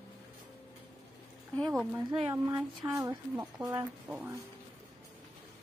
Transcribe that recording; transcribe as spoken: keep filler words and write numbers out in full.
哎，我们是要买菜，为什么过来过啊？